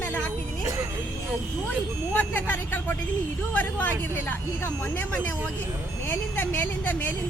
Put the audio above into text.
ಮೇಲೆ ಹಾಕಿದ್ದೀನಿ. ಜೂನ್ 30ನೇ ತಾರೀಕಲ್ಲಿ ಕೊಟ್ಟಿದ್ದೀನಿ, ಇದುವರೆಗೂ ಆಗಿರಲಿಲ್ಲ. ಈಗ ಮೊನ್ನೆ ಮೊನ್ನೆ ಹೋಗಿ ಮೇಲಿಂದ ಮೇಲಿಂದ ಮೇಲಿಂದ.